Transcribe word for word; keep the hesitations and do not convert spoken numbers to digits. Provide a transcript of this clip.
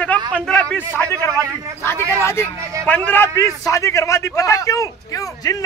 कम पंद्रह बीस शादी करवा दी। शादी करवा दी। पंद्रह बीस शादी करवा दी, पता क्यों? क्यों? जिन।